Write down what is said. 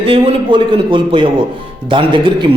దేవుని పోలికను కోల్పోయావో దాని దగ్గరికి.